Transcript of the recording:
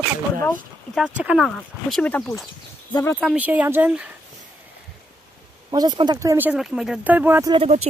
Porwał i teraz czeka na nas. Musimy tam pójść. Zawracamy się, Janżen. Może skontaktujemy się z Mrokiem, moi drodzy. To by było na tyle tego odcinka.